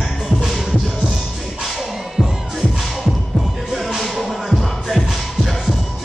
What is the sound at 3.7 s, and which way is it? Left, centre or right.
Music, centre.